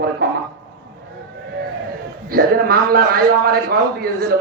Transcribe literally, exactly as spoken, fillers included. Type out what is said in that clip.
পরে ক্ষমা। সেদিন মামলার আয়ু আমারে কল দিয়েছিল।